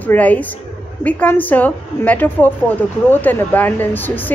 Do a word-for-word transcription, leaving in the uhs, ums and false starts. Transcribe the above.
Rice becomes a metaphor for the growth and abundance. To